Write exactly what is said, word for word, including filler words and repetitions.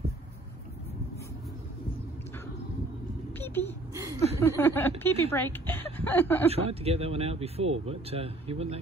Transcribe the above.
Pee-pee. Pee-pee break. I tried to get that one out before, but uh, he wasn't that